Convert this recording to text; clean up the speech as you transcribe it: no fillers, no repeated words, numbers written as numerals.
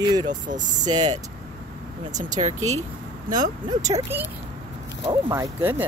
Beautiful sit. You want some turkey? No? No turkey? Oh my goodness.